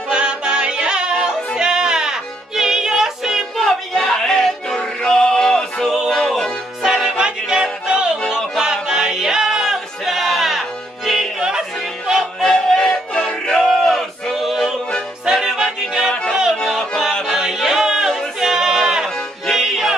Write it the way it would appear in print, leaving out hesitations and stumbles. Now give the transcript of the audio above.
Побоялся ее шипов я эту розу сорвать готов, но побоялся ее шипов эту розу сорвать готов, но побоялся ее.